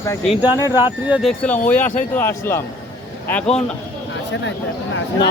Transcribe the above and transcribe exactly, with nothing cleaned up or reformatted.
Internet রাত্রিরে দেখছিলাম, ওই আশায় তো আসলাম। এখন আসে নাই তো এখন আসে। না।